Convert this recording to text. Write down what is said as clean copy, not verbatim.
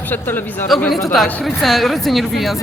Przed telewizorem. Ogólnie to tak, rodzice nie lubili nas.